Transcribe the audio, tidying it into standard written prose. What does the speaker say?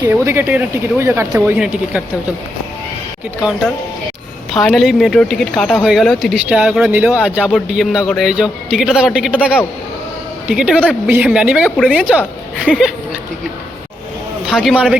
ওদিকে ট্রেনের টিকিট ওই যে কাটতে হবে, ওইখানে টিকিট কাটতে হবে। চল, ticket counter. Finally metro ticket কাটা হয়ে গেল, 30 টাকা করে নিল। আর যাবো ডিএম নগর। এই যে টিকিটটা দেখাও, টিকিটটা দেখাও। টিকিটটা কোথায়? ম্যানি ব্যাগে পুড়ে নিয়েছ? টিকিট ফাঁকি মারবে।